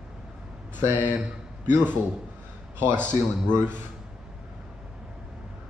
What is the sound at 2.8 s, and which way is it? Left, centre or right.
Speech, left.